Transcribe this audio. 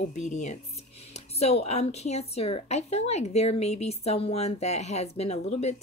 Obedience. So, Cancer, I feel like there may be someone that has been a little bit